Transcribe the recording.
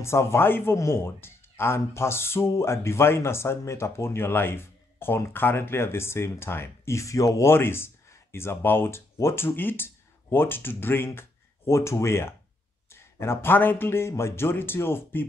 Survival mode and pursue a divine assignment upon your life concurrently at the same time. If your worries is about what to eat, what to drink, what to wear. And apparently, majority of people